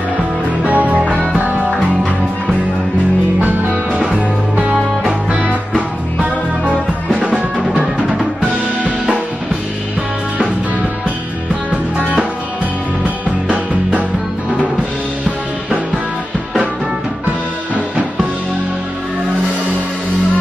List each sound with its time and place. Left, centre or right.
0.7 s music: right
7.2 s music: right
13.0 s music: right